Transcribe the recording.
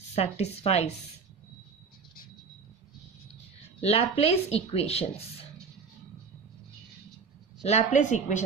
Satisfies Laplace equations. Laplace equation.